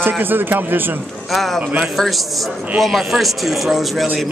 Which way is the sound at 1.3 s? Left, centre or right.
Centre.